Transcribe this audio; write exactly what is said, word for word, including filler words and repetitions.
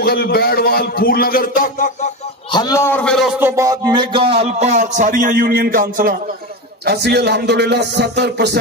मुगल, बैड़वाल, फूल नगर तक हल्ला और फिर उस तो बाद मेघा, अल्पा, सारियां यूनियन काउंसिलां। असी अल्हम्दुलिल्लाह सत्तर परसेंट।